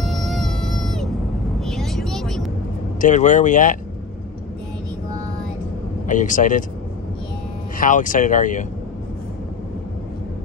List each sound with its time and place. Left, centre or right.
0.0 s a sound: centre
1.6 s vehicle: centre
3.0 s speech: left
6.0 s speech: left
7.7 s speech: left